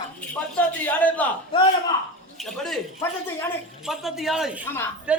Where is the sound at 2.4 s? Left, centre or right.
Centre.